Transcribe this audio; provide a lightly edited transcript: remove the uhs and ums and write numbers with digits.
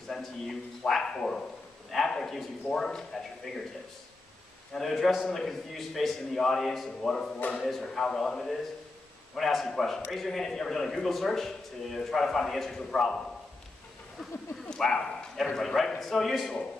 Present to you PlatteForum, an app that gives you forums at your fingertips. Now, to address some of the confused faces in the audience of what a forum is or how relevant it is, I'm going to ask you a question. Raise your hand if you've ever done a Google search to try to find the answer to a problem. Wow, everybody, right? It's so useful.